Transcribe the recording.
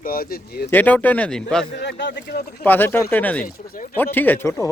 এটাও টেনে দিন, পাশেরটাও টেনে দিন। ও ঠিক আছে, ছোট।